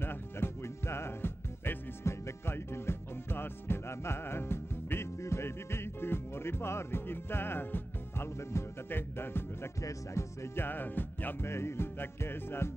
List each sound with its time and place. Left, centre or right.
0.0 s music: left
9.8 s music: left
11.5 s music: left